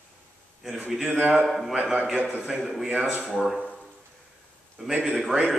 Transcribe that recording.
And if we do that, we might not get the thing that we ask for. But maybe the greater